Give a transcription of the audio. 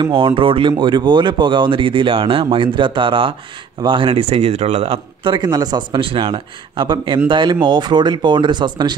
On റോഡിലും ഒരുപോലെ പോകാവുന്ന രീതിയിലാണ് മഹീന്ദ്ര താർ വാഹനം ഡിസൈൻ ചെയ്തിട്ടുള്ളത്. അത്രയ്ക്ക് നല്ല സസ്പെൻഷനാണ്. അപ്പം എന്തായാലും ഓഫ് റോഡിൽ പോകേണ്ട ഒരു സസ്പെൻഷൻ.